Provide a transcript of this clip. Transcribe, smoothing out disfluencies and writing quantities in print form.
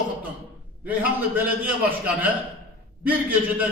Okuttum. Reyhanlı Belediye Başkanı bir gecede.